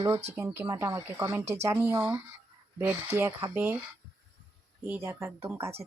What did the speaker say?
Chicken কিমাটা আমাকে কমেন্টে জানিও। ব্রেড দিয়ে খাবে। এই দেখো একদম কাছে।